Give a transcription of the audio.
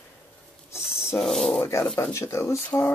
So I got a bunch of those hearts.